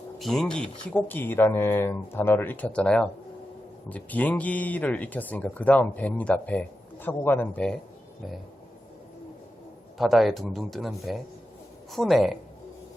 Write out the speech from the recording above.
비행기, 飛行機라는 단어를 익혔잖아요. 이제 비행기를 익혔으니까 그 다음 배입니다. 배. 타고 가는 배. 네. 바다에 둥둥 뜨는 배. 船.